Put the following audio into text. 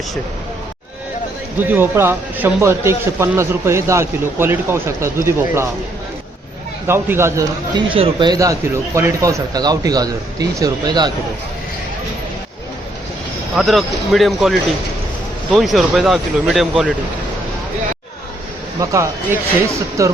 500. दुधी भोपळा 100 ते 150 रुपये 10 किलो. क्वालिटी पाहू शकता दुधी भोपळा. गावठी गाजर 300 रुपये 10 किलो. क्वालिटी पाहू शकता, गावठी गाजर 300 रुपये 10 किलो. अद्रक मिडियम क्वालिटी 200 रुपये 10 kilo, medium quality. मका 170.